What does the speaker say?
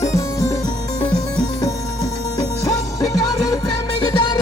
সত্যিকারের প্রেমিক।